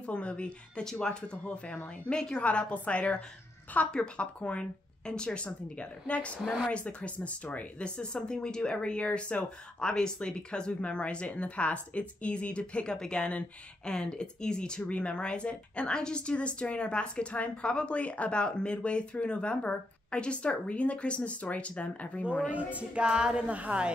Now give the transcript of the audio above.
Movie that you watch with the whole family. Make your hot apple cider, pop your popcorn, and share something together. Next, memorize the Christmas story. This is something we do every year, so obviously because we've memorized it in the past, it's easy to pick up again and it's easy to rememorize it. And I just do this during our basket time, probably about midway through November. I just start reading the Christmas story to them every morning. Glory to God in the highest.